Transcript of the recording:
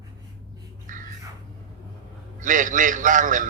เลขล่างเนี่ย